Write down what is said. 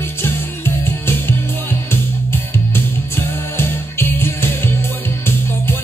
ใช่เลยที่กวน เธอเองที่เรรวนก่อกวน